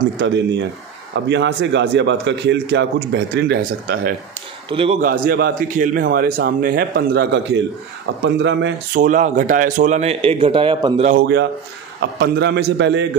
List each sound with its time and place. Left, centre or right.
1.1 s a man's voice: right
4.6 s a man's voice: right
5.0 s a man's voice: right
9.0 s a man's voice: right
11.1 s a man's voice: right